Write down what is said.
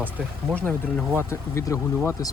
Можна відрегулювати.